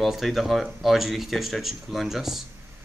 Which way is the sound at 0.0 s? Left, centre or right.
Centre.